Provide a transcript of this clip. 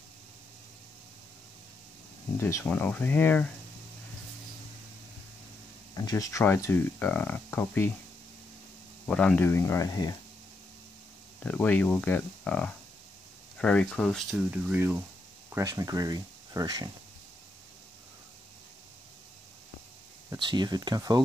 This one over here, and just try to copy what I'm doing right here. That way you will get very close to the real Crash McGreary version. Let's see if it can focus.